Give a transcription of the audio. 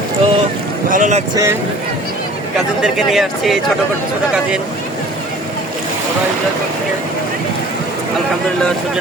তো ভালো লাগছে, কাজিনদেরকে নিয়ে আসছি, ছোট ছোট কাজিন, ওরা এনজয় করছে। আলহামদুলিল্লাহ। সূর্য।